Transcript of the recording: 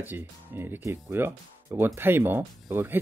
이렇게 있고요. 요건 타이머, 요건.